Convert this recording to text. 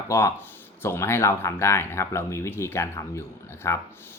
ก็ส่งมาให้เราทำได้นะครับ เรามีวิธีการทำอยู่นะครับ